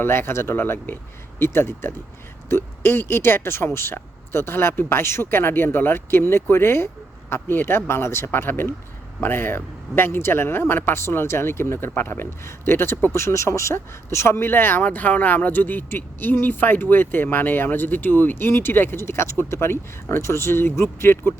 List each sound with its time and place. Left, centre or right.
0.0 s speech: left